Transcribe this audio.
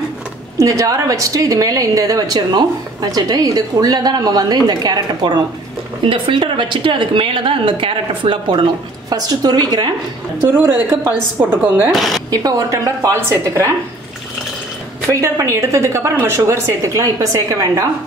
இந்த ஜாரை வச்சுட்டு இது மேலே இந்த இதை வச்சிடணும். வச்சுட்டு இதுக்குள்ளே தான் நம்ம வந்து இந்த கேரட்டை போடணும். இந்த ஃபில்டரை வச்சுட்டு அதுக்கு மேலே தான் இந்த கேரட்டை ஃபுல்லாக போடணும். ஃபஸ்ட்டு துருவிக்கிறேன். துருவுறதுக்கு பல்ஸ் போட்டுக்கோங்க. இப்போ ஒரு டம்ளர் பால் சேர்த்துக்கிறேன். ஃபில்டர் பண்ணி எடுத்ததுக்கப்புறம் நம்ம சுகர் சேர்த்துக்கலாம். இப்போ சேர்க்க வேண்டாம்.